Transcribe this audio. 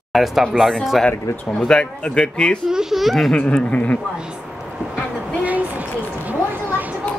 I had to stop vlogging because I had to give it to him. Was that a good piece? Mm-hmm. And the berries have tasted more delectable.